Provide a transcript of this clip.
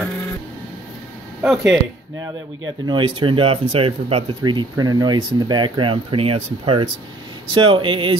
Okay, now that we got the noise turned off, and sorry for about the 3D printer noise in the background printing out some parts. So as